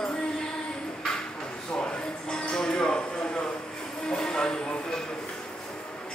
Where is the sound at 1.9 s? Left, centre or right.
Centre.